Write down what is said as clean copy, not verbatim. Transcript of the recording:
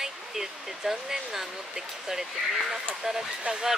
って言って残念なのって聞かれて、みんな働きたがる。